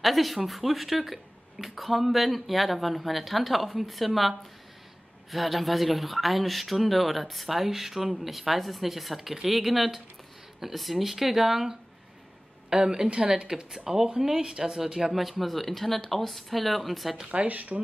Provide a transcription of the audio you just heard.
Als ich vom Frühstück gekommen bin, ja, da war noch meine Tante auf dem Zimmer. Ja, dann war sie, glaube ich, noch eine Stunde oder 2 Stunden. Ich weiß es nicht. Es hat geregnet. Dann ist sie nicht gegangen. Internet gibt's auch nicht. Also die haben manchmal so Internetausfälle und seit 3 Stunden.